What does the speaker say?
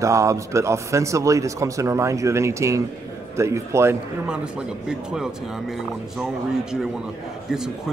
Dobbs, but offensively, does Clemson remind you of any team that you've played? They remind us like a Big 12 team. I mean, they want to zone read you. They want to get some quick.